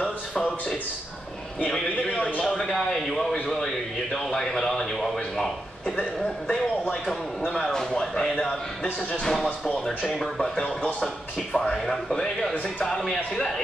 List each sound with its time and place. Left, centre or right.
0.4 s speech: centre
2.0 s a man's voice: left
2.4 s speech: centre